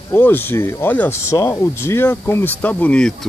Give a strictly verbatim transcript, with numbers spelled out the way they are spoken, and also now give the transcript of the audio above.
Hoje, olha só o dia como está bonito.